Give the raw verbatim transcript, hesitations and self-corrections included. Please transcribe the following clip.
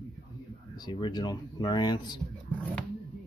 It's the original Marantz.